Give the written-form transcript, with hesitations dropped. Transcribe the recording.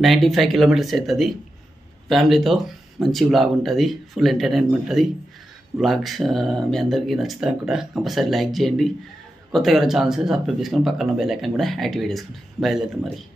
95 kilometres అవుతుంది. ఫ్యామిలీతో మంచి వ్లాగ్ ఉంటుంది, ఫుల్ ఎంటర్టైన్మెంట్ ఉంటుంది. వ్లాగ్స్ మీ అందరికీ నచ్చుతా కూడా కంపల్సరీ లైక్ చేయండి. కొత్తగా ఛానల్స్ సబ్స్క్రైబ్ చేసుకుని పక్కన బెల్ ఐకాన్ కూడా యాక్టివేట్ చేసుకోండి. బయలుదేరుతాం మరి.